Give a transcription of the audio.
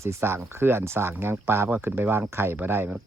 สิสร้างเขื่อนสร้างหยัง ปลามันก็ขึ้นไปวางไข่บ่ได้ มัน